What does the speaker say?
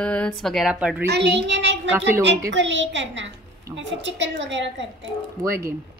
वगैरह पढ़ रही थी काफ़ी लोगों के। को ले करना, ऐसे चिकन वगैरह करते हैं, वो है गेम।